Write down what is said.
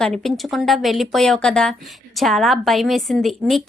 కనిపించకుండా వెళ్ళిపోయావు కదా, చాలా భయం వేసింది. నీ.